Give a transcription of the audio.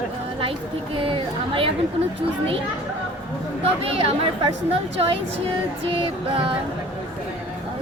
Life থেকে আমার এমন কোনো চুজ নেই, তবে আমার পার্সোনাল চয়েস যে।